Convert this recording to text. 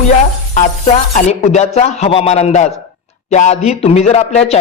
या आजचा आणि उद्याचा हवामान अंदाज. त्याआधी तुम्ही जर आपल्या